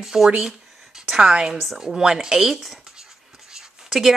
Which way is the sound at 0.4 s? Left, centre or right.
Centre.